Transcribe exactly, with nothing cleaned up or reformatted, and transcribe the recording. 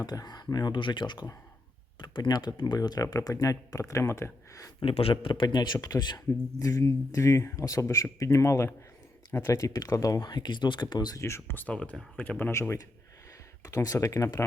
Ну, його дуже тяжко приподняти, бо його треба приподняти, притримати. Ну, либо вже приподняти, щоб хтось дві, дві особи щоб піднімали, а третій підкладав якісь доски по висоті, щоб поставити, хоча б наживити. Потім все-таки направ.